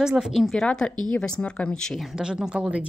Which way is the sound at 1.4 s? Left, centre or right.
Left.